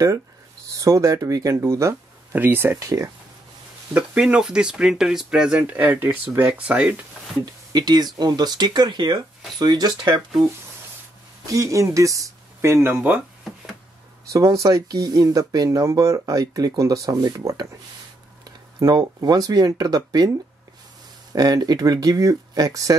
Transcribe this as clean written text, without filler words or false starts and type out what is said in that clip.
so that we can do the reset here. The pin of this printer is present at its back side. It is on the sticker here, so you just have to key in this pin number. So once I key in the pin number, I click on the submit button. Now once we enter the pin, and it will give you access.